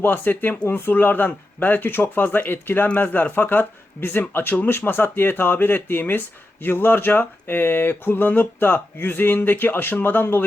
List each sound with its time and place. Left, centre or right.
0.0 s speech: left